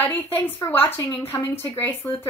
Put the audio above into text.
Thanks for watching and coming to Grace Lutheran.